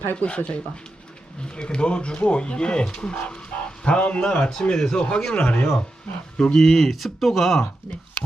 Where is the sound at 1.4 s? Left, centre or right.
Left.